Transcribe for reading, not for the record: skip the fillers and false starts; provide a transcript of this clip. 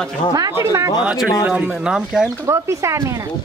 माचड़ी गांव में। नाम क्या है इनका? गोपी साय मीणा।